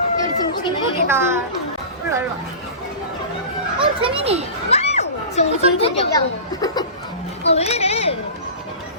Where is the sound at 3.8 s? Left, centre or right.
Centre.